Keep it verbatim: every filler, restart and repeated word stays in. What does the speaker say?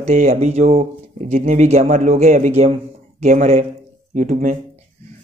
अभी जो जितने भी गेमर लोग हैं, अभी गेम गेमर है यूट्यूब में।